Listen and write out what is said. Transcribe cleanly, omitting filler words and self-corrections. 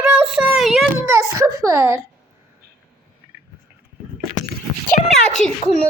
Doğrusu %0. Kim açık konu?